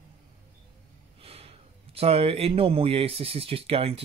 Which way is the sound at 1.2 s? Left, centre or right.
Right.